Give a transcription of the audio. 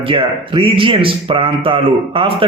మధ్య, రీజియన్స్ ప్రాంతాలు, of the.